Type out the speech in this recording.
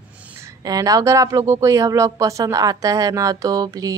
And अगर आप लोगों को यह व्लॉग पसंद आता है ना तो प्लीज़।